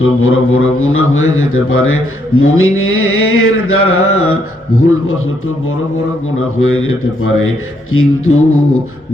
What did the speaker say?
বড় বড় গুনাহ হয়ে যেতে পারে, মুমিনের দ্বারা ভুলবশত বড় বড় গুনাহ হয়ে যেতে পারে, কিন্তু।